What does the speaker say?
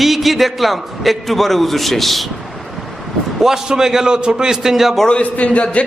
ঠিকই দেখলাম একটু পরে উজু শেষ। ওয়াশরুমে গেল, ছোট ইস্তিনজা বড় ইস্তিনজা যে